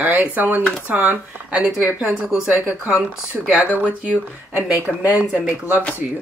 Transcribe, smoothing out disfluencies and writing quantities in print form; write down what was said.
All right, someone needs time and the Three of Pentacles so they could come together with you and make amends and make love to you.